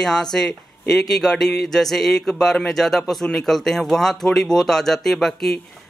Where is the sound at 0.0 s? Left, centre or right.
Centre.